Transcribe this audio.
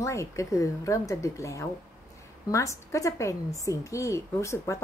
Late ก็คือเริ่มจะดึกแล้ว Must ก็จะเป็นสิ่งที่รู้สึกว่า